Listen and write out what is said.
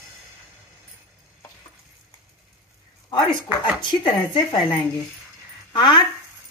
और इसको अच्छी तरह से फैलाएंगे। आंच।